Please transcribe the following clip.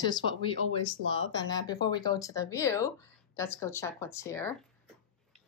Is what we always love. And before we go to the view, let's go check what's here.